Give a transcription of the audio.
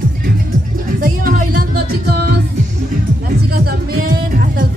Seguimos bailando, chicos. Las chicas también, hasta el